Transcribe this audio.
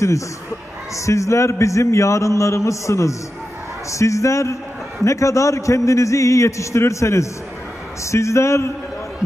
Sizler bizim yarınlarımızsınız. Sizler ne kadar kendinizi iyi yetiştirirseniz, sizler